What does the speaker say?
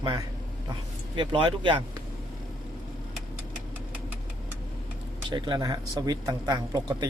มา เรียบร้อยทุกอย่าง เช็คแล้วนะฮะ สวิตช์ต่างๆ ปกติ